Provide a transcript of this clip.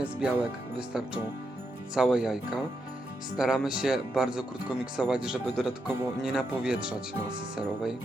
Z białek wystarczą całe jajka. Staramy się bardzo krótko miksować, żeby dodatkowo nie napowietrzać masy serowej.